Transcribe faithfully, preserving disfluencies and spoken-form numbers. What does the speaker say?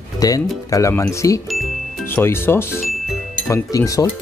Then, kalamansi, soy sauce, konting salt.